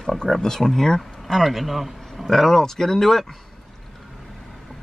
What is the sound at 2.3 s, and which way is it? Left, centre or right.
Speech, centre.